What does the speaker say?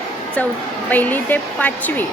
पहिली ते पाचवी.